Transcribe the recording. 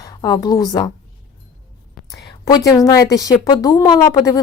блуза. Потім, знаєте, ще подумала, подивилася.